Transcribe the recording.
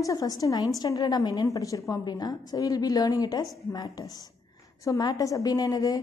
So first ninth ஸ்டாண்டர்டில் நம்ம என்னென்னு படிச்சிருப்போம் அப்படின்னா, so will be learning it as matters. So matters அப்படின்னு என்னது?